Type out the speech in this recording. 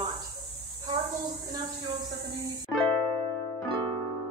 Not powerful enough to upset the knee.